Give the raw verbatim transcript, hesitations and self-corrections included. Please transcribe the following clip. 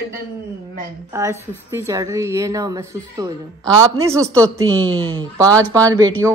Than men. आज सुस्ती चढ़ रही है ना, मैं सुस्त हो जाऊं। आप नहीं सुस्त होती, पांच पांच बेटियों।